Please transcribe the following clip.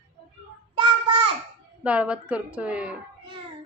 डाळ भात करतोय.